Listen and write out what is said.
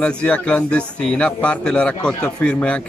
Clandestina, a parte la raccolta firme anche.